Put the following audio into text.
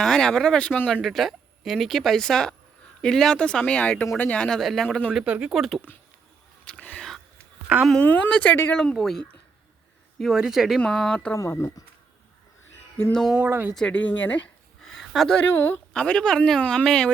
ഞാൻ അവരുടെ വിഷമം കണ്ടിട്ട് എനിക്ക് പൈസ ഇല്ലാത്ത സമയമായിട്ടും കൂടെ ഞാനതെല്ലാം കൂടെ നുള്ളിപ്പെറുക്കി കൊടുത്തു. ആ 3 ചെടികളും പോയി, ഈ ഒരു ചെടി മാത്രം വന്നു. ഇന്നോളം ഈ ചെടി ഇങ്ങനെ. അതൊരു അവർ പറഞ്ഞു, അമ്മേ.